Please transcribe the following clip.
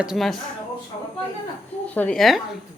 5 মাস, sorry, হ্যাঁ।